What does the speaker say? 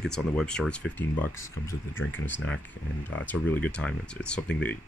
It's on the web store. It's 15 bucks. Comes with a drink and a snack, and it's a really good time. It's something that